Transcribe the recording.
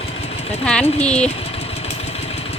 สถานที่